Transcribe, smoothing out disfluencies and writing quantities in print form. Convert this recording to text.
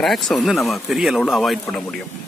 கிராக்ஸை வந்து நம்ம பெரிய அளவில் அவாய்ட் பண்ண முடியும்.